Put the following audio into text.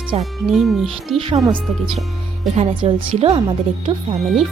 চাটনি, মিষ্টি সমস্ত কিছু। এখানে চলছিল আমাদের একটু ফ্যামিলি।